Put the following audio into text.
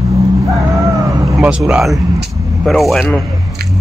Basural. Pero bueno.